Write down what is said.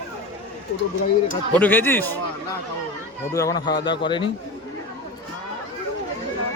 Photo খেয়েছিস? Photo এখনো খাওয়া দাওয়া করেনি।